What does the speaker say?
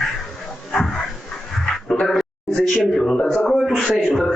Ну так зачем тебе? Ну так закрой эту сессию. Так.